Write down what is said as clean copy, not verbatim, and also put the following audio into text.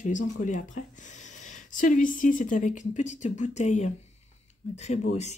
Je vais les encoller après. Celui-ci, c'est avec une petite bouteille, très beau aussi.